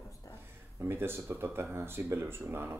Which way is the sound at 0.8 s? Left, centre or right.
Right.